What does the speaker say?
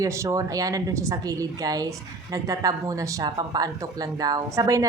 Ayan, nandun siya sa gilid, guys. Nagtatab muna siya, pampaantok lang daw. Sabay na